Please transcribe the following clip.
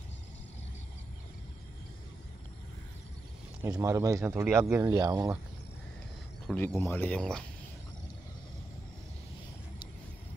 इस मारे मैं इसने थोड़ी आगे ले आऊँगा, थोड़ी घुमा ले जाऊँगा।